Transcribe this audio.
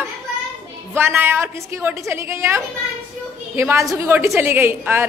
1 आया। और किसकी गोटी चली गई अब? हिमांशु की गोटी चली गई।